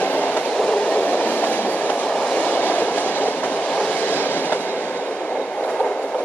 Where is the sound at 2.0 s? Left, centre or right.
Centre.